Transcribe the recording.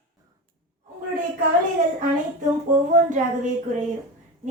உங்களுடைய கவலைகள் அனைத்தும் ஒவ்வொன்றாகவே குறையும்.